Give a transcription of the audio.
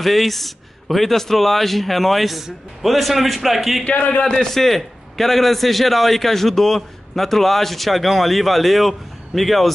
Vez, o rei das trollagens, é nóis. Vou deixando o vídeo por aqui, quero agradecer geral aí que ajudou na trollagem, o Thiagão ali, valeu. Miguelzinho.